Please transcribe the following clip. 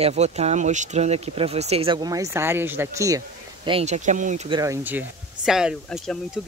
Eu vou estar mostrando aqui pra vocês algumas áreas daqui. Gente, aqui é muito grande. Sério, aqui é muito